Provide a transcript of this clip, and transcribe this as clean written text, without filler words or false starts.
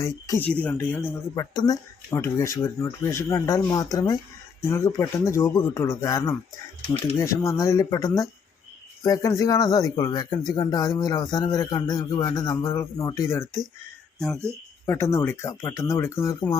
Like ചെയ്ത് കണ്ടു കഴിഞ്ഞാൽ നിങ്ങൾക്ക് പെട്ടെന്ന് നോട്ടിഫിക്കേഷൻ വരും. നോട്ടിഫിക്കേഷൻ കണ്ടാൽ മാത്രമേ നിങ്ങൾക്ക് പെട്ടെന്ന് ജോബ് കിട്ടുള്ളൂ. കാരണം നോട്ടിഫിക്കേഷൻ വന്നാലല്ലേ പെട്ടെന്ന് വേക്കൻസി കാണാൻ സാധിക്കുള്ളൂ. വേക്കൻസി കണ്ട് ആദ്യം മുതൽ അവസാനം വരെ കണ്ട് നിങ്ങൾക്ക് വേണ്ട നമ്പറുകൾ നോട്ട് ചെയ്തെടുത്ത് നിങ്ങൾക്ക് പെട്ടെന്ന് വിളിക്കാം. പെട്ടെന്ന് വിളിക്കുന്നവർക്ക്.